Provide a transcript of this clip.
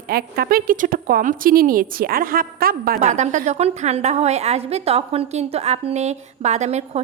1 কাপের কিছুটা কম চিনি নিয়েছি আর হাফ কাপ বাদাম। বাদামটা যখন ঠান্ডা হয়ে আসবে তখন কিন্তু আপনি বাদামের।